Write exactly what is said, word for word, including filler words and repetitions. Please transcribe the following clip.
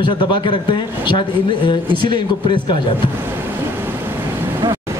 हमेशा दबा के रखते हैं, शायद इन, इसीलिए इनको प्रेस कहा जाता है।